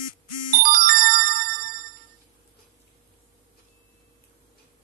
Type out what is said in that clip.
(no speech)